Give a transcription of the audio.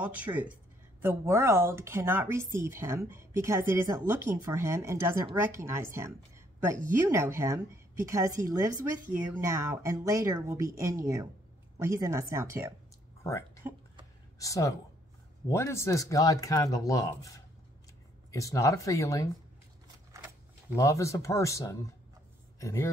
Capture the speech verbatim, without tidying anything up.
Truth. The world cannot receive him because it isn't looking for him and doesn't recognize him. But you know him because he lives with you now and later will be in you. Well, he's in us now too. Correct. So, what is this God kind of love? It's not a feeling. Love is a person. And here